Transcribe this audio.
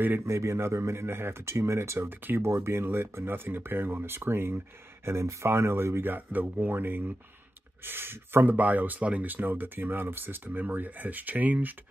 Waited maybe another minute and a half to 2 minutes of the keyboard being lit, but nothing appearing on the screen. And then finally we got the warning from the BIOS letting us know that the amount of system memory has changed.